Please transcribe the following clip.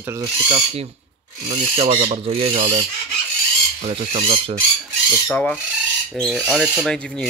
Też ze strzykawki. No nie chciała za bardzo jeść, ale coś tam zawsze dostała. Ale co najdziwniejsze,